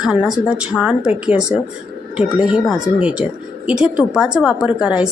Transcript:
खालनासुद्धा छानपैकी असं ठेपले हे भाजून घ्यायचे आहेत. इथे तुपाचा वापर करायचा.